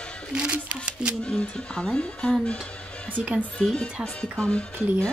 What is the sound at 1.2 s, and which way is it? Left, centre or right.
Speech, left.